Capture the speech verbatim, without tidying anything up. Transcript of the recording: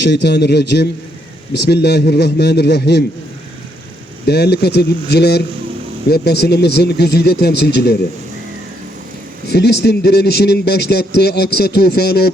Şeytanirracim. Bismillahirrahmanirrahim. Değerli katılımcılar ve basınımızın güzide temsilcileri. Filistin direnişinin başlattığı Aksa Tufanı.